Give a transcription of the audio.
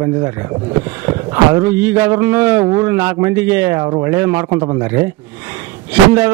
ಬಂದಿದ್ದಾರೆ. ಆದರೂ ಈಗಾದ್ರೂ ಊರು 4 ಮಂದಿಗೆ ಅವ್ರು ಒಳ್ಳೇದು ಮಾಡ್ಕೊಂತ ಬಂದಾರೆ. ಹಿಂದೆ.